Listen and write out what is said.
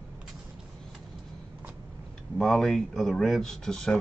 Molly of the Reds to 7.